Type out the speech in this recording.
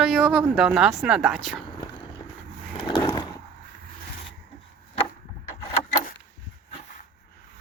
До нас на дачу.